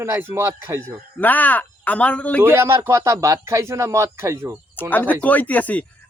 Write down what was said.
না মদ খাইছো? না, আমার তুই আমার কথা, ভাত খাইছো না মদ খাইছো, কোনটা আমি তো খাইছো? কইতে আছি।